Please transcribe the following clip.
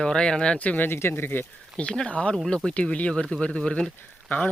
ஒரே என்ன நினச்சி மேய்ஞ்சிக்கிட்டே இருந்திருக்கு. என்னடா ஆடு உள்ளே போயிட்டு வெளியே வருது வருது வருதுன்னு நானும்.